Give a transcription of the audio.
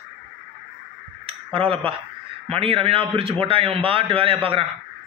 பரவாயில்லப்பா, மணி ரவீனா பிரித்து போட்டால் இவன் பாட்டு வேலையை பார்க்குறான்.